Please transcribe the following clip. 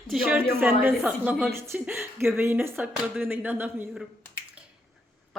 Yam Tişörtü senden saklamak ailesi gibi. için göbeğine sakladığına inanamıyorum.